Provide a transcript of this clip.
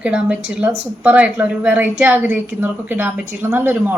ഇടാൻ പറ്റിയിട്ടുള്ള സൂപ്പറായിട്ടുള്ള ഒരു വെറൈറ്റി ആഗ്രഹിക്കുന്നവർക്കൊക്കെ ഇടാൻ പറ്റിയിട്ടുള്ള നല്ലൊരു മോഡൽ.